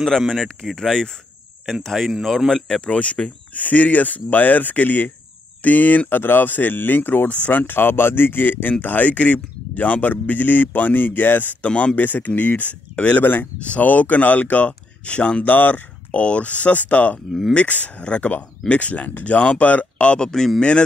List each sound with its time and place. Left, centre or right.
0.3 s speech: centre
1.8 s speech: centre
2.8 s speech: left
5.6 s speech: left
11.6 s speech: left
11.9 s speech: left
13.2 s speech: left
13.7 s speech: left
15.4 s speech: left
16.1 s speech: left
17.3 s speech: centre
17.6 s speech: left
18.0 s speech: left
20.2 s speech: centre